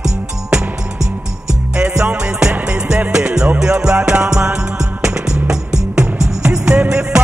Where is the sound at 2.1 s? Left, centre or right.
Centre.